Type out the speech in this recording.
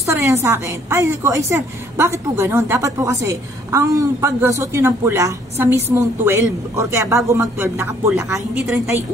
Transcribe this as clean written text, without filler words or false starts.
Yan sa akin, ay, ko, ay sir, bakit po ganon? Dapat po kasi, ang pagsuot nyo ng pula sa mismong 12 or kaya bago mag-12, nakapula ka, hindi 31.